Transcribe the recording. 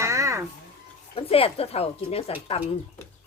มันแซ่บตัวเฒ่ากินจังสันตำ